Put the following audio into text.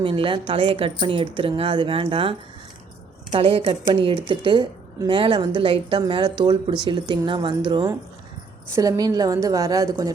மீனில் தலையை கட் பண்ணி எடுத்துருங்க, அது வேண்டாம். தலையை கட் பண்ணி எடுத்துட்டு மேலே வந்து லைட்டாக மேலே தோல் பிடிச்சி இழுத்திங்கன்னா வந்துடும். சில மீனில் வந்து வராது, கொஞ்சம்.